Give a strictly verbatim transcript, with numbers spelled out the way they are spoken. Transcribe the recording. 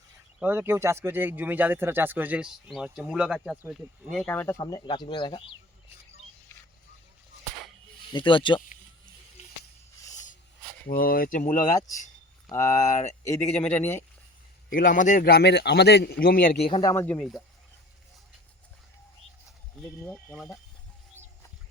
হয়তো কেউ চাষ করেছে এই জমি, যাদের তারা চাষ করেছে, হচ্ছে মূলো গাছ চাষ করেছে। নিয়ে ক্যামেরাটা সামনে গাছগুলো দেখা, দেখতে পাচ্ছ ও হচ্ছে মূলো গাছ। আর এইদিকে জমিটা নিয়ে, এগুলো আমাদের গ্রামের, আমাদের জমি আর কি, এখানটা আমার জমি। এটা নিয়ে ক্যামেরাটা।